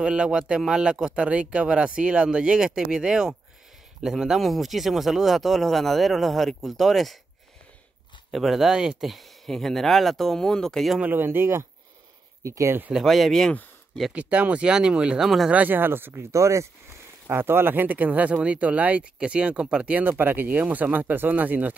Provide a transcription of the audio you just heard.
Venezuela, Guatemala, Costa Rica, Brasil, a donde llegue este video. Les mandamos muchísimos saludos a todos los ganaderos, los agricultores. De verdad, en general a todo mundo, que Dios me lo bendiga y que les vaya bien. Y aquí estamos y ánimo, y les damos las gracias a los suscriptores, a toda la gente que nos hace bonito like, que sigan compartiendo para que lleguemos a más personas y nuestro